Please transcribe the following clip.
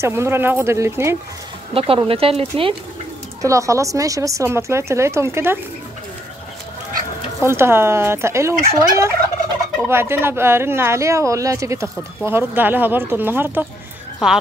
يا ام نور أنا هاخد الاثنين ده كرونتين الاثنين. قلت لها خلاص ماشي، بس لما طلعت لقيتهم كده قلت هتقلهم شوية وبعدين ابقى ارن عليها وأقول لها تيجي تاخدها، وهرد عليها برضو النهارده.